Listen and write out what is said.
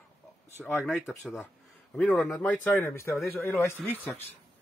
See aeg näitab seda. Aga minul on need maitseained, mis teevad elu hästi lihtsaks.